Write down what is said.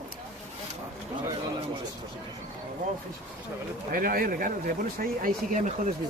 A ver, Ricardo, te pones ahí, ahí sí que hay mejor desvío.